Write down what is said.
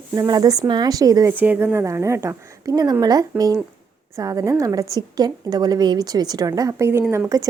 നമ്മളത് സ്മാഷ് ചെയ്ത് വെച്ചേക്കുന്നതാണ് കേട്ടോ. പിന്നെ നമ്മൾ മെയിൻ സാധനം നമ്മുടെ ചിക്കൻ ഇതുപോലെ വേവിച്ച് വെച്ചിട്ടുണ്ട്. അപ്പോൾ ഇതിനി നമുക്ക്